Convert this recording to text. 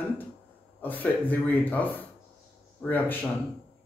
Affect the rate of reaction.